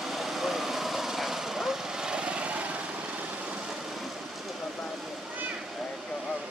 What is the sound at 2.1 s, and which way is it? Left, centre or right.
Vehicle, right.